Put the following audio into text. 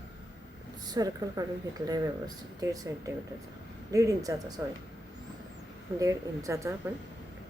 Circle काढून घेतलं आहे व्यवस्थित, 1.5 सेंटीमीटरचा, 1.5 इंचाचा, सॉरी, 1.5 इंचाचा आपण.